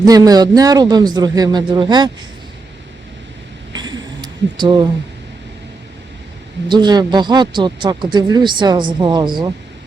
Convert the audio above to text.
Одними одне робимо, з другими друге. То дуже багато так дивлюся з глазу.